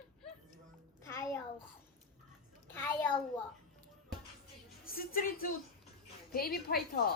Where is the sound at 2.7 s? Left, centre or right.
Centre.